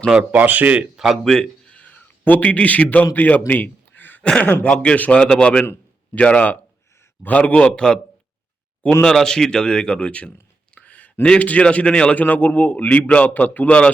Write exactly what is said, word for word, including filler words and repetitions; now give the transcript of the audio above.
আপনার পাশে থাকবে। প্রতিটি সিদ্ধান্তেই আপনি ভাগ্যের সহায়তা পাবেন, যারা ভার্গো অর্থাৎ কন্যা রাশির জাতক রয়েছেন। নেক্সট যে রাশিটা নিয়ে আলোচনা করব, লিব্রা অর্থাৎ তুলা রাশি।